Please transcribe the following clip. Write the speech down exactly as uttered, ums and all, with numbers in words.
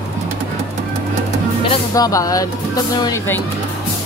It doesn't know about it. Doesn't know anything.